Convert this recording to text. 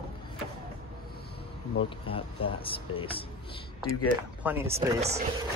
Look at that space. Do get plenty of space.